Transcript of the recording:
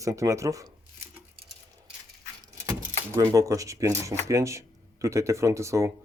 Cm. Głębokość 55. Tutaj te fronty są.